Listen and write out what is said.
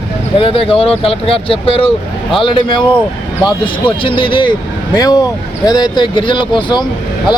ఏదైతే గౌరవ కలెక్టర్ గారు చెప్పారు, ఆల్రెడీ మేము మా దృష్టికి వచ్చింది ఇది. మేము ఏదైతే గిరిజనుల కోసం అలా.